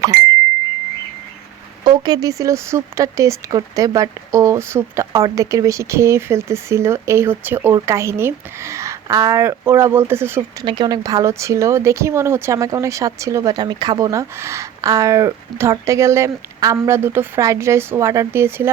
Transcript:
খায়। ওকে দিছিল স্যুপটা টেস্ট করতে, বাট ও স্যুপটা অর্ধেকের বেশি খেয়েই ফেলতেছিল। এই হচ্ছে ওর কাহিনী। আর ওরা বলতেছে স্যুপটা নাকি অনেক ভালো ছিল, দেখেই মনে হচ্ছে আমাকে অনেক স্বাদ ছিল, বাট আমি খাবো না। আর ধরতে গেলে আমরা দুটো fried rice order দিয়েছিলাম।